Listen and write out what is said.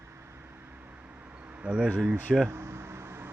Należy im się.